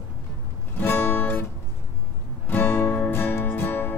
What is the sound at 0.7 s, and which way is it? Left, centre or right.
Music, left.